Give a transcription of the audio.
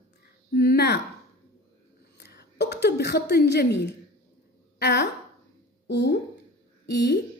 ماء. اكتب بخط جميل. أ، أو، إي.